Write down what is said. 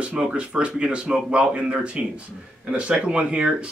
Smokers first begin to smoke while in their teens. And the second one here.